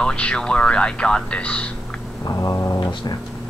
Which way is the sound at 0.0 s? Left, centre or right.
Centre.